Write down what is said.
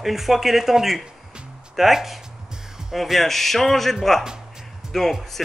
Une fois qu'elle est tendue, tac, on vient changer de bras. Donc c'est